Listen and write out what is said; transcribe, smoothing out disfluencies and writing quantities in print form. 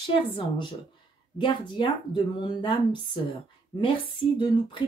Chers anges, gardiens de mon âme sœur, merci de nous préparer.